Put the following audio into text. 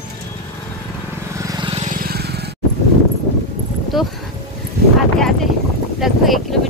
तो आते आते लगभग 1 किलोमीटर।